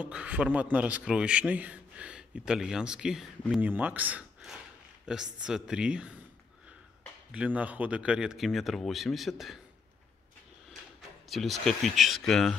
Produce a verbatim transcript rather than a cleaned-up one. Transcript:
Форматно-раскроечный, итальянский, Minimax эс цэ три. Длина хода каретки метр восемьдесят. Телескопическая.